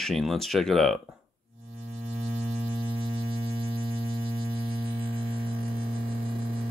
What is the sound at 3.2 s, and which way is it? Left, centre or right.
Mains hum, right.